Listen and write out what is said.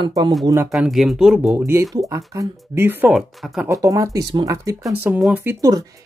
Tanpa menggunakan game turbo, dia itu akan default, akan otomatis mengaktifkan semua fitur.